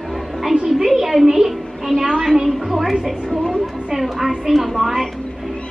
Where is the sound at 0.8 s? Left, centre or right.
Centre.